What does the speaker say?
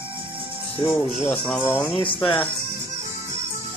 Все ужасно волнистое.